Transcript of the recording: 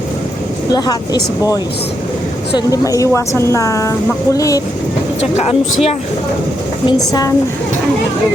Lahat is boys. So, hindi maiwasan na makulit. Tsaka ano siya, minsan, ay, naku.